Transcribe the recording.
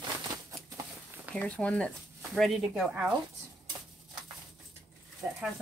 Here's one that's ready to go out that has